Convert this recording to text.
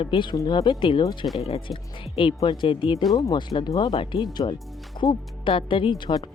বেশ সুন্দরভাবে তেলও ছেড়ে গেছে। এই পর্যায়ে দিয়ে দেবো মশলা ধোয়া বাটির জল। খুব তাড়াতাড়ি ঝটপট।